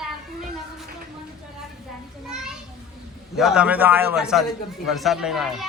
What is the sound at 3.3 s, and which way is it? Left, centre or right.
A man's voice, centre.